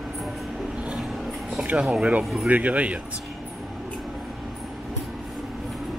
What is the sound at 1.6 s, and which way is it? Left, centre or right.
Speech, centre.